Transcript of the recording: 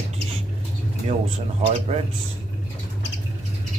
British Mules and hybrids.